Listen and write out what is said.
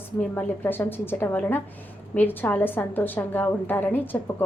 మిమ్మల్ని ప్రశంసించటం వలన మీరు చాలా సంతోషంగా ఉంటారని చెప్పుకో.